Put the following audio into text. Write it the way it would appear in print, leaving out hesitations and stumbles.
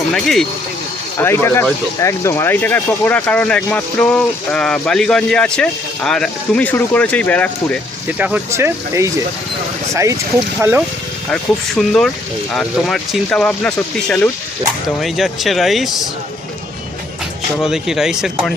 নাকি 2.5 টাকা? হয়তো। একদম 2.5 টাকায় পকোড়া, কারণ একমাত্র বালিগঞ্জে আছে। আর তুমি শুরু করেছো এই ব্যারাকপুরে, যেটা হচ্ছে এই যে সাইজ খুব ভালো আর খুব সুন্দর, আর তোমার চিন্তা ভাবনা সত্যি স্যালুট। তো এই যাচ্ছে রাইস, চলো দেখি রাইসের।